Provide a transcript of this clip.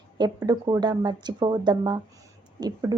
ఎప్పుడు కూడా మర్చిపోవద్దమ్మా. ఇప్పుడు.